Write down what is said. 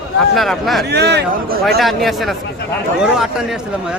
আপনার কয়টা নিয়ে আসছেন আজকে? গরু 8টা নিয়ে আসছিলাম ভাই।